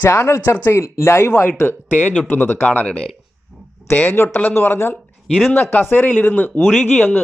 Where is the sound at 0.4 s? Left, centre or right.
Left.